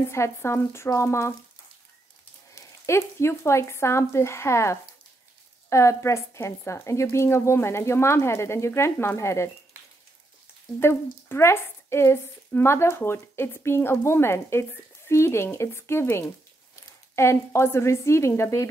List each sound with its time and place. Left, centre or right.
0.1 s a woman's voice: left
2.5 s a woman's voice: left
10.8 s a woman's voice: left